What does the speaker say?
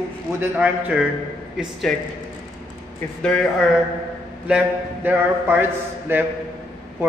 Wooden armchair is checked if there are parts left.